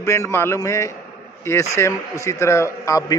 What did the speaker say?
Band मालूम है, ये सेम उसी तरह आप भी।